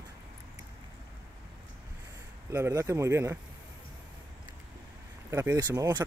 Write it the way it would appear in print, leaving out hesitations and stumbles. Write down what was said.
La verdad que muy bien, ¿eh? Rapidísimo. Vamos a